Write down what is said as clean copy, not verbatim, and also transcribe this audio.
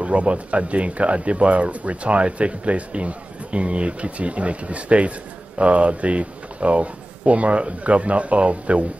Robert Adeyinka Adebayo, retired, taking place in Ekiti, in Ekiti State. The former governor of the